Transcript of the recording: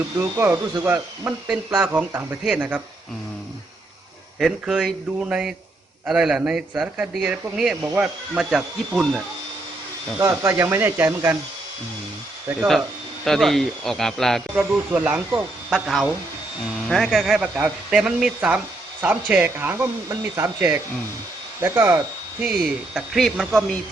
ดูก็รู้สึกว่ามันเป็นปลาของต่างประเทศนะครับ อืม เห็นเคยดูในอะไรล่ะ ในสารคดีอะไรพวกนี้บอกว่ามาจากญี่ปุ่นน่ะ ก็ยังไม่แน่ใจเหมือนกัน แต่ก็ ถ้าที่ออกหาปลา เราดูส่วนหลังก็ปลาเก๋า อืม นะคล้ายๆปลาเก๋าแต่มันมีสามแฉกหางก็มันมีสามแฉก อืม แล้วก็ที่ตะครีบมันก็มี